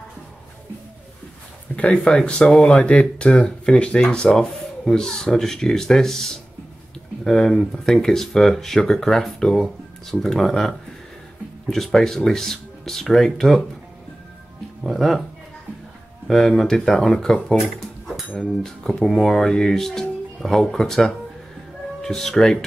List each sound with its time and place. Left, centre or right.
1.7 s a sound: left
2.1 s speech: centre
7.2 s speech: centre
11.7 s speech: centre
14.8 s speech: centre
16.3 s speech: centre
17.7 s dishes: centre
18.6 s speech: centre
19.0 s speech: centre